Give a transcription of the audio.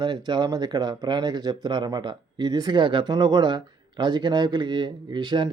చాలామంది ఇక్కడ ప్రయాణికులు చెప్తున్నారన్నమాట. ఈ దిశగా గతంలో కూడా రాజకీయ నాయకులకి ఈ విషయాన్ని.